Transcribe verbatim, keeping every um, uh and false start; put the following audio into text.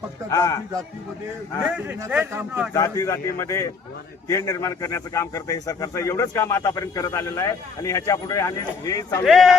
फक्त जाती जातीमध्ये वीज काम करतं. जाती जातीमध्ये तेढ निर्माण करण्याचं काम करतं हे सरकारचं. एवढंच काम आतापर्यंत करत आलेलं आहे आणि ह्याच्या पुढे आम्ही हे चालू.